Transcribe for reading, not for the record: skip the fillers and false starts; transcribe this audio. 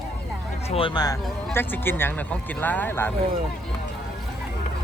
โชยมาแจ็คสิกินหยังเนี่ยของกินหลายหลาย เออ